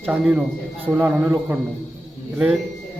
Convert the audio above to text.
ચાંદીનો, સોનાનો અને લોખંડનો. એટલે.